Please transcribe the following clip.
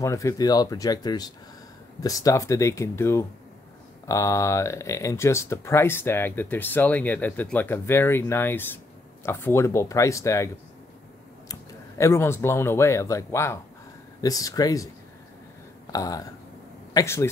$250 projectors, the stuff that they can do, and just the price tag that they're selling it at, like a very nice, affordable price tag. Everyone's blown away. I'm like, wow, this is crazy. Actually,